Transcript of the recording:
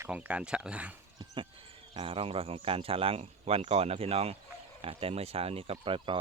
ของการชะล้าง ร่องรอยของการชะล้างวันก่อนนะพี่น้อง แต่เมื่อเช้านี้ก็ปรอยๆ